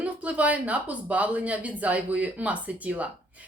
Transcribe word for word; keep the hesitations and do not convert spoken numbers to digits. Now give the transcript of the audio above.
Впливає на позбавлення від зайвої маси тіла.